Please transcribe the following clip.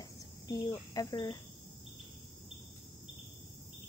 View ever.